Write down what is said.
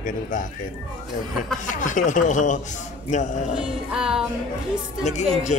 Ng racket. Oo, na He's still nag enjoy.